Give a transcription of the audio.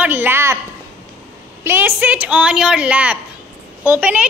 Lap. Place it on your lap. Open it.